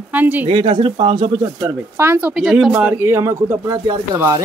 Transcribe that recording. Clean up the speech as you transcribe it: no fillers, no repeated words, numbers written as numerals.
हाँ जी। रेट है सिर्फ 575 रुपये। 575। यही मार्क ये हमें खुद अपना तैयार करवा रहे।